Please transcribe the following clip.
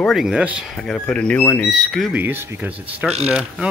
Sorting this, I got to put a new one in Scooby's because it's starting to, oh,